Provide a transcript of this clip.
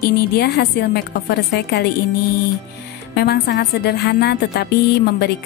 Ini dia hasil makeover saya kali ini. Memang sangat sederhana tetapi memberikan